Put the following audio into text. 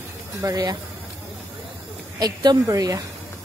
Barhiya. Ekdom barhiya.